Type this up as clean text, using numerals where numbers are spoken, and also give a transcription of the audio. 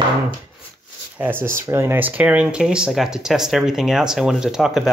And has this really nice carrying case. I got to test everything out, so I wanted to talk about